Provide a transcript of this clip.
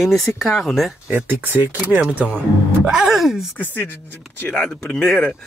Nesse carro, né? É, tem que ser aqui mesmo, então, ó. Ah, esqueci de tirar de primeira.